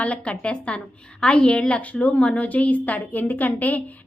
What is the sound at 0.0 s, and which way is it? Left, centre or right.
A woman's voice, left.